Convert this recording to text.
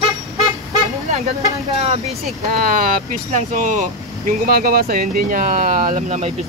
Ganun lang ka basic, fuse lang. So, yung gumagawa sa'yo, hindi niya alam na may fuse.